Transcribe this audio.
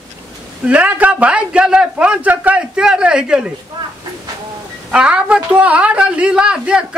लए कऽ भागि गेलै, पंच कहिते रहि गेलै। आब तोहर लीला देख।